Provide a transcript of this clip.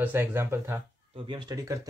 सा एग्जाम्पल था। तो अभी हम स्टडी करते